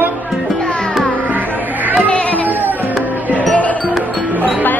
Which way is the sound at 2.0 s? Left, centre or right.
Left.